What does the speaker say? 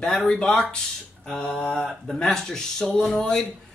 Battery box, the master solenoid.